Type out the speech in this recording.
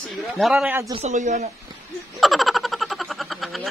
Nara na answer sa luyo na.